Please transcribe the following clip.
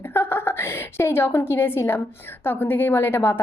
সেই যখন কিনেছিলাম তখন থেকেই বলে এটা বাতাসা।